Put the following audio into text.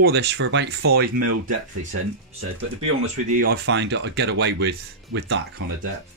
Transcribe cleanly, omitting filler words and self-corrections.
Pour this for about 5 mil depth, they said, but to be honest with you, I find that I get away with that kind of depth.